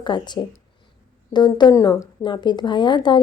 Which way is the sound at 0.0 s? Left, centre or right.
Centre.